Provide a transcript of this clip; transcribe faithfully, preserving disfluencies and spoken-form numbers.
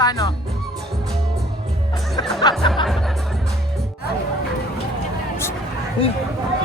Ano? Uy.